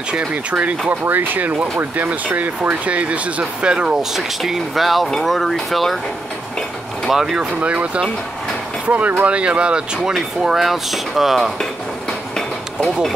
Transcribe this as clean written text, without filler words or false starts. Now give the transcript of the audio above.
Champion Trading Corporation. What we're demonstrating for you today, this is a Federal 16 valve rotary filler. A lot of you are familiar with them. It's probably running about a 24 ounce oval.